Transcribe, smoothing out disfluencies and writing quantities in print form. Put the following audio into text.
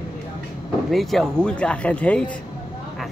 Weet je hoe de agent heet?